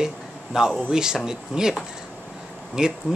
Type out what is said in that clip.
Nauwi sa ngitngit. Ngitngit.